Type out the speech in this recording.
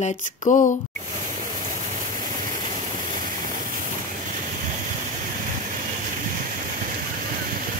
Let's go.